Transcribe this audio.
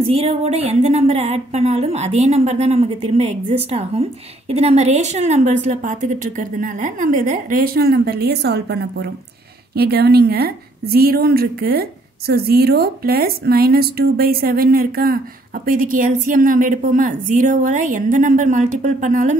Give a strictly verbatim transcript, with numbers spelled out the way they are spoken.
ஜீரோவோட எந்த நம்பரை ஆட் பண்ணாலும் அதே நம்பர் தான் நமக்கு திரும்ப எக்ஸிஸ்ட் ஆகும். இது நம்ம ரேஷனல் நம்பர்ஸில் பார்த்துக்கிட்டு இருக்கிறதுனால நம்ம இதை ரேஷனல் நம்பர்லேயே சால்வ் பண்ண போகிறோம். இங்கே கவனிங்க, ஜீரோன்னு இருக்குது. So zero plus minus two by seven இருக்கா? அப்போ இதுக்கு எல்சிஎம் நம்ம எடுப்போமா? ஜீரோவோட எந்த நம்பர் மல்டிபிள் பண்ணாலும்.